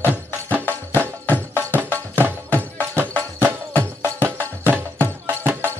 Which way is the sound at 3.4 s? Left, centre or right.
Right.